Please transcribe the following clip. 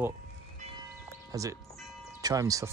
As it chimes for